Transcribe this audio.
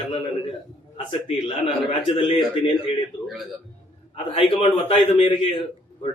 ನನಗೆ ಆಸಕ್ತಿ ಇಲ್ಲ, ನಾನು ರಾಜ್ಯದಲ್ಲೇ ಇರ್ತೀನಿ ಅಂತ ಹೇಳಿದ್ರು. ಹೇಳಿದ್ದಾರೆ. ಆದ್ರೆ ಹೈಕಮಾಂಡ್ ಒತ್ತಾಯದ ಮೇರೆಗೆ.